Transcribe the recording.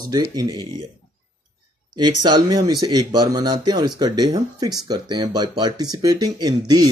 Day in a year. एक साल में हम इसे एक बार मनाते हैं और इसका डे हम फिक्स करते हैं। By participating in.